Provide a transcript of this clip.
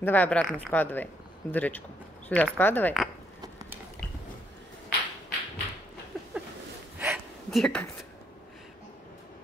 Давай обратно складывай дырочку. Сюда складывай. Где как-то.